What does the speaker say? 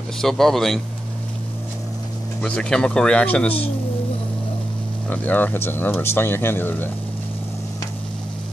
It's still bubbling. Was the chemical reaction this? Oh, the arrowhead's in. Remember, it stung your hand the other day.